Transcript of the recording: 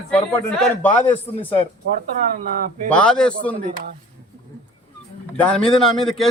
పొరపాటు కానీ బాధేస్తుంది సార్, బాధేస్తుంది. దాని మీద నా మీద కేసు.